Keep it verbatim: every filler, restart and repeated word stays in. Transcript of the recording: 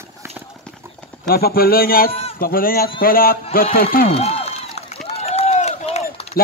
To Papuleñas, Papuleñas, call up, good for two.